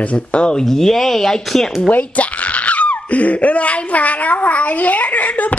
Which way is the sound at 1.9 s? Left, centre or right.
Left.